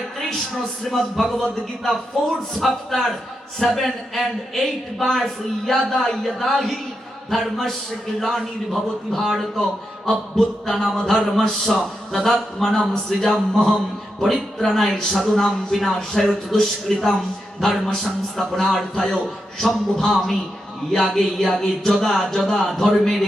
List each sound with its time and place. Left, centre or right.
0.9 s a man's voice: centre
16.5 s a man's voice: centre